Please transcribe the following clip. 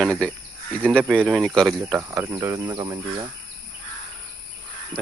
ഇതിന്റെ പേരും എനിക്കറിയില്ല കേട്ടോ. അറിഞ്ഞവരൊന്ന് കമൻറ്റ് ചെയ്യുക.